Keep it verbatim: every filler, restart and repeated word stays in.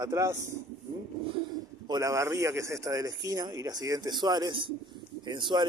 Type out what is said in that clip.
Atrás, Olavarría, que es esta de la esquina, y la siguiente Suárez. En Suárez.